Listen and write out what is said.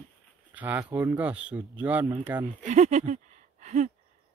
ขาคนก็สุดยอดเหมือนกัน